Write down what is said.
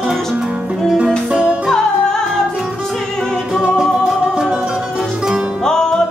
Dessecados e crescidos.